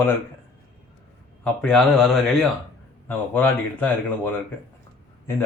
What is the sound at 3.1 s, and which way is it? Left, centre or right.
Speech, centre.